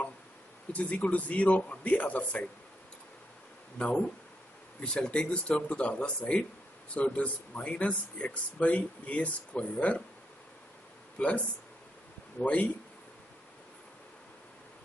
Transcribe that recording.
Which is equal to 0 on the other side. Now we shall take this term to the other side. So it is minus x by a square plus y.